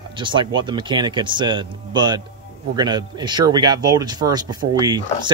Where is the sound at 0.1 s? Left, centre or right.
Centre.